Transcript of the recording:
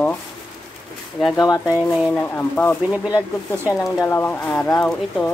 Gagawa tayo ngayon ng ampaw. Binibilad ko to siya ng 2 araw. Ito,